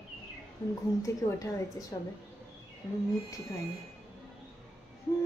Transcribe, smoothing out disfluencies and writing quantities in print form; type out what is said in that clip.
ঘুম থেকে ওঠা হয়েছে সবে, কোনো মুড ঠিক হয়নি।